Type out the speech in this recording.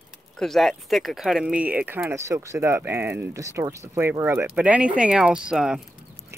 Because that thick a cut of meat, it kind of soaks it up and distorts the flavor of it. But anything else,